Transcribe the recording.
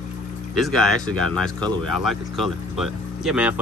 This guy actually got a nice colorway. I like his color. But yeah, man, for